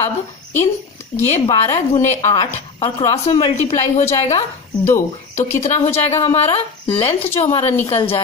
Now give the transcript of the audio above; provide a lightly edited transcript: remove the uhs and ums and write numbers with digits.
अब ये 12 गुने 8 और क्रॉस में मल्टीप्लाई हो जाएगा 2, तो कितना हो जाएगा हमारा लेंथ जो हमारा निकल जाएगा।